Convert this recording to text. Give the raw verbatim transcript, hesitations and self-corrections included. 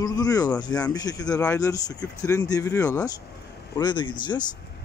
Durduruyorlar. Yani bir şekilde rayları söküp treni deviriyorlar. Oraya da gideceğiz.